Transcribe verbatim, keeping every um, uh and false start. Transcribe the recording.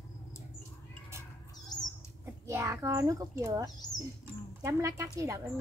Thịt gà kho nước cốt dừa. Chấm lá cách với đậu.